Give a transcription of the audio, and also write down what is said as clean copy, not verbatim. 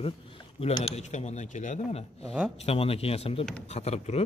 Ulanadi, ikki tomondan keladi mana. Ikki tomondan kelgan simni qatirib turib.